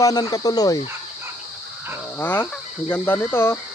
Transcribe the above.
Ka tuloy. Ah, ang ganda nito.